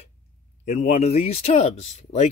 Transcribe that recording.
in one of these tubs, like